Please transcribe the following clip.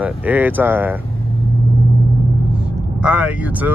Every time. All right, YouTube.